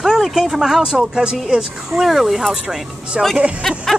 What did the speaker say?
Clearly came from a household because he is clearly house trained. So.